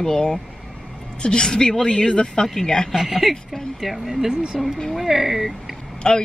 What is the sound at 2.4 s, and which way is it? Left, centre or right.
Speech, centre.